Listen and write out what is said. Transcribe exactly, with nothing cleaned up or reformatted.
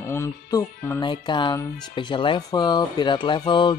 Untuk menaikkan special level, pirate level.